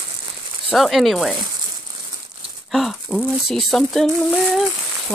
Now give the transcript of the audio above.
So anyway, ooh, I see something with